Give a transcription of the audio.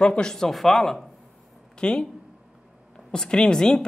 Própria Constituição fala que os crimes